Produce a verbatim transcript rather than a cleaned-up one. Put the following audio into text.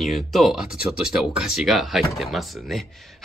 乳と、あとちょっとしたお菓子が入ってますね。